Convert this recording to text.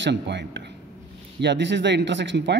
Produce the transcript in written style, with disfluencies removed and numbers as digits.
Point. Yeah, this is the intersection point.